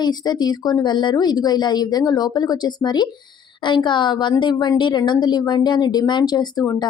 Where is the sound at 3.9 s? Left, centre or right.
Left.